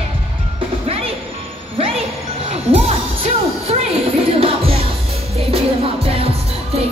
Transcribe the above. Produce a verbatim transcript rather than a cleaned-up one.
Ready? Ready? One, two, three. They feel my bounce. They feel my bounce. They